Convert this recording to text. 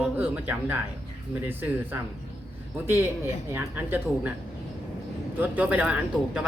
เออ มาจำได้ ไม่ได้ซื้อซ้ำ บางทีไอ้อันจะถูกน่ะ จดไปแล้วอันถูก แต่ว